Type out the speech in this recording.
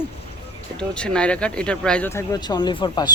এটা হচ্ছে নাইরা কাট, এটার প্রাইসও থাকবে হচ্ছে অনলি ফর 500।